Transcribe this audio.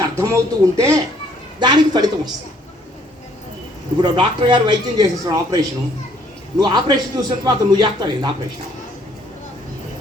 అర్థమవుతూ ఉంటే దానికి ఫలితం వస్తుంది. ఇప్పుడు డాక్టర్ గారు వైద్యం చేసేస్తాడు ఆపరేషను, నువ్వు ఆపరేషన్ చూసిన తర్వాత నువ్వు చేస్తావు ఏంది ఆపరేషన్?